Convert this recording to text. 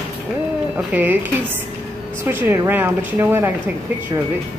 Okay, it keeps switching it around, but you know what? I can take a picture of it.